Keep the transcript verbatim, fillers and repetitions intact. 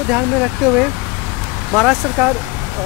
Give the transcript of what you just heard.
ध्यान में रखते हुए महाराष्ट्र सरकार।